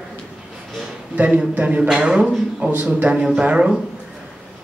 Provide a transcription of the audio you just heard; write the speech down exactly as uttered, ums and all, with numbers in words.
Daniel, Daniel Barrow, also Daniel Barrow.